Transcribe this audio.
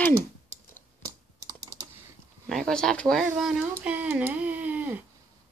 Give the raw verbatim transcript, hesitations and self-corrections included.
Microsoft Word won't open. Eh.